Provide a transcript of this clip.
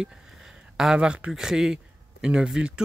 À avoir pu créer une ville.